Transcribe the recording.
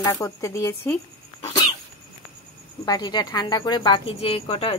ঠান্ডা করতে দিয়েছি। বাটিটা ঠান্ডা করে বাকি যে কটা